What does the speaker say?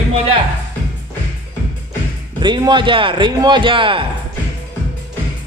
Ritmo allá. Ritmo allá, ritmo allá.